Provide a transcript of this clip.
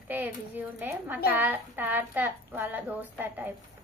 అయితే బిజీ ఉండే. మా తాత వాళ్ళ దోస్త టైప్.